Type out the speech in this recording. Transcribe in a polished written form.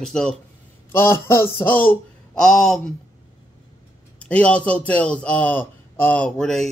Stuff. So he also tells where they.